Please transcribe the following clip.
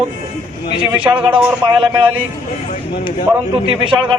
की जी विशाळगडावर पाहायला मिळाली, परंतु ती विशाळगड.